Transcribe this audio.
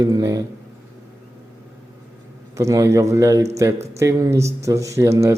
Не проявляєте активність, тож я не